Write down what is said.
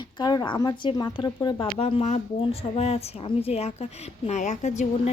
কারণ আমার যে মাথার উপরে বাবা মা বোন সবাই আছে, আমি যে একা না, একা জীবনটা।